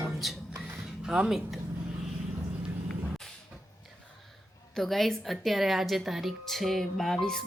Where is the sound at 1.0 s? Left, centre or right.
Centre.